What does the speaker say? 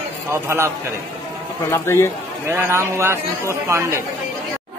और भला करे। अपना नाम बताइए। मेरा नाम हुआ संतोष पांडे।